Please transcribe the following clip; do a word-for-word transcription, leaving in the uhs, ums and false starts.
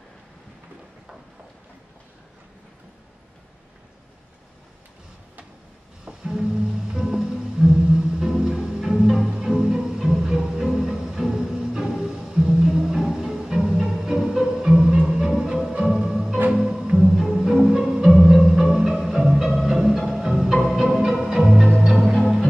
(no speech)